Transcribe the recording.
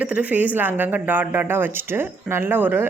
எடுத்துகிட்டு ஃபேஸில் அங்கங்கே டாட் டாட்டாக வச்சுட்டு நல்ல ஒரு